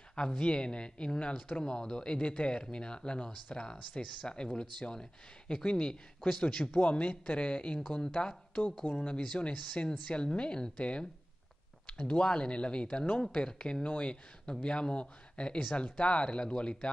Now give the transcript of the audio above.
Avviene in un altro modo e determina la nostra stessa evoluzione. E quindi questo ci può mettere in contatto con una visione essenzialmente duale nella vita, non perché noi dobbiamo esaltare la dualità.